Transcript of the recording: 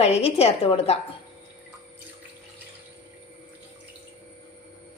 കഴുകി ചേർത്ത് കൊടുക്കാം.